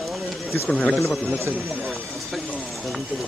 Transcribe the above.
తీసుకోండి, వెనక్కి వెళ్ళిపోతుంది.